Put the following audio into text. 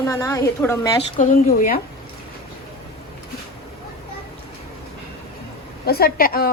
ना हे थोडं मॅश करून घेऊया. कसं.